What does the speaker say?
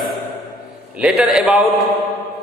Later about.